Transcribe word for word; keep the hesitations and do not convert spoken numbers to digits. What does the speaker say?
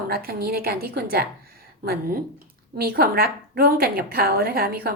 รักครั้งนี้ในการที่คุณจะเหมือนมีความรักร่วมกันกับเขานะคะ มีความ